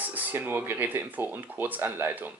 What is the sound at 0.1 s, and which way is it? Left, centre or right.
Speech, right.